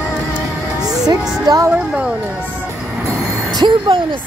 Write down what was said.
$6 bonus. Two bonus.